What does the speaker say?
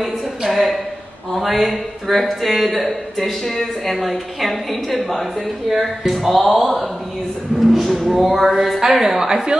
To put all my thrifted dishes and like hand-painted mugs in here. There's all of these drawers. I don't know, I feel